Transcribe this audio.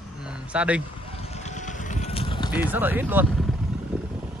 Gia đình đi rất là ít luôn.